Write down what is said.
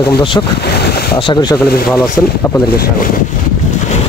দর্শক, আশা করি সকলে বেশ ভালো আছেন। আপনাদেরকে স্বাগত।